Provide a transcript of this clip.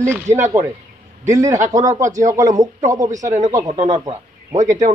দিল্লীক ঘৃণা কৰে, দিল্লীৰ শাসনৰ পৰা যিসকলে মুক্ত হ'ব বিচাৰে এনেকুৱা ঘটনাৰ পৰা মই কেতিয়াও।